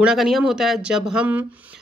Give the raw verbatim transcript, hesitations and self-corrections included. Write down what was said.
गुणा का नियम होता है, जब हम।